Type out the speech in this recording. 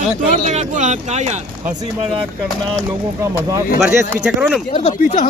तोड़ देगा गोड़ हाथ का यार। हंसी मजाक करना, लोगों का मजाक। ब्रजेश पीछे करो ना। अरे तो पीछे।